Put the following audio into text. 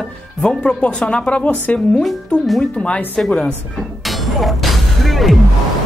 vão proporcionar para você muito, muito mais segurança. 3.